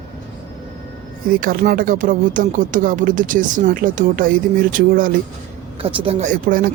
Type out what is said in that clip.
ఇది కర్ణాటక ప్రభుత్వం కొత్తగా అభివృద్ధి చేస్తున్నట్లు తోట. ఇది మీరు చూడాలి ఖచ్చితంగా ఎప్పుడైనా.